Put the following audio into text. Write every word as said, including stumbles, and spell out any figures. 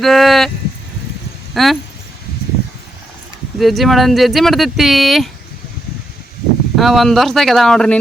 ಹಾಂ, ಜಜ್ಜಿ ಮಾಡನ್ ಜಜ್ಜಿ ಮಾಡ್ತೈತಿ. ಹಾಂ, ಒಂದು ವರ್ಷದಾಗ ಅದ ನೋಡ್ರಿ.